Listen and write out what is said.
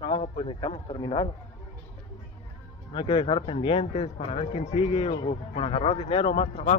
Trabajo, pues necesitamos terminarlo. No hay que dejar pendientes para ver quién sigue o por agarrar dinero, más trabajo.